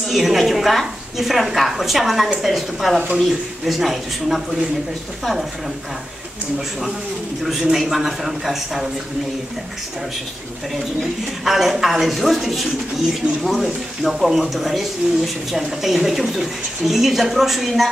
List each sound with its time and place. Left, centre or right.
0.1 s speech: centre
7.4 s speech: centre
10.7 s speech: centre